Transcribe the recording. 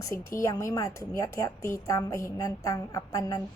สิ่งที่ยังไม่มาถึง Yadatītampahīnantaṃ appattañca.